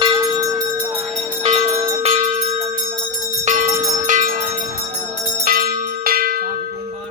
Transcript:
கல்வி லிங்கமே நமகவும்.